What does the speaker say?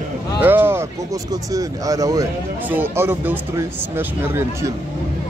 Yeah, Gogo Skhotheni, either way. So out of those three, smash, marry, and kill.